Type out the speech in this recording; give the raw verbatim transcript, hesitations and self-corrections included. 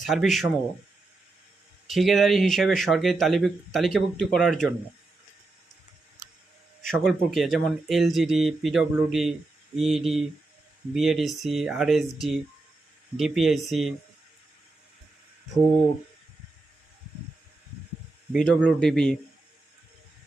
সার্ভিসসমূহ ঠিকাদারি হিসেবে সরকারি তালিকাভুক্ত করার জন্য সকল প্রক্রিয়া, যেমন L G D, P W D, E D, B A D C, R S D, D P I C, food, B W D B.